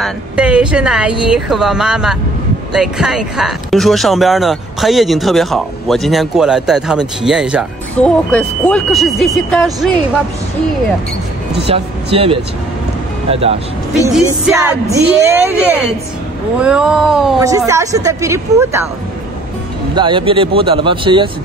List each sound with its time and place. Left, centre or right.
0.0 s speech: centre
11.6 s speech: right
14.0 s speech: centre
17.4 s speech: centre
20.0 s speech: centre